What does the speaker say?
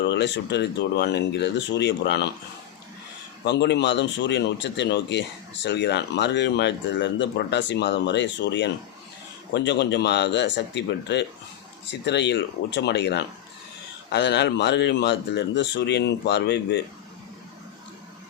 சுட்டெரித்து விடுவான் என்கிறது சூரிய புராணம். பங்குனி மாதம் சூரியன் உச்சத்தை நோக்கி செல்கிறான். மார்கழி மாதத்திலிருந்து புரட்டாசி மாதம் வரை சூரியன் கொஞ்சம் கொஞ்சமாக சக்தி பெற்று சித்திரையில் உச்சமடைகிறான். அதனால் மார்கழி மாதத்திலிருந்து சூரியனின் பார்வை.